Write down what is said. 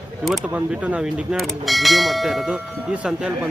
ಇವತ್ತು ಬಂದುಬಿಟ್ಟು ನಾವು ಇಂಡಿಗ್ನ ವಿಡಿಯೋ ಮಾಡ್ತಾ ಇರೋದು. ಈ ಸಂತೆಯಲ್ಲಿ.